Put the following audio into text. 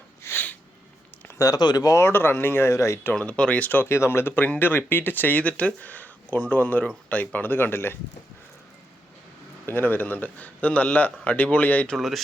നേരത്തെ ഒരുപാട് റണ്ണിങ് ആയ ഒരു ഐറ്റമാണ്. ഇതിപ്പോൾ റീസ്റ്റോക്ക് ചെയ്ത് നമ്മളിത് പ്രിൻറ്റ് റിപ്പീറ്റ് ചെയ്തിട്ട് കൊണ്ടുവന്നൊരു ടൈപ്പാണ്. ഇത് കണ്ടില്ലേ, ഇങ്ങനെ വരുന്നുണ്ട്. ഇത് നല്ല അടിപൊളിയായിട്ടുള്ളൊരു.